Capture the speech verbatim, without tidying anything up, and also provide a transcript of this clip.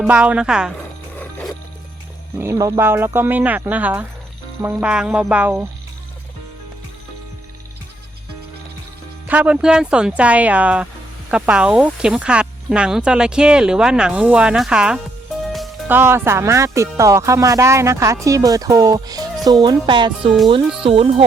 เบาๆนะคะ นี่เบาๆแล้วก็ไม่หนักนะคะ บางๆเบาๆ ถ้าเพื่อนๆสนใจ กระเป๋าเข็มขัดหนังจระเข้หรือว่าหนังวัวนะคะ ก็สามารถติดต่อเข้ามาได้นะคะที่เบอร์โทร ศูนย์ แปด ศูนย์ ศูนย์ หก